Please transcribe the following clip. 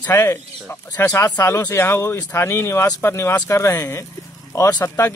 6-7 सालों से यहाँ वो स्थानीय निवास पर निवास कर रहे हैं और सत्ता।